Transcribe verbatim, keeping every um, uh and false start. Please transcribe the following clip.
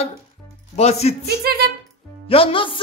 Basit. Bitirdim. Ya nasıl?